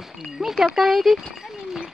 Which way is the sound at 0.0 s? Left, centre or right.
Centre.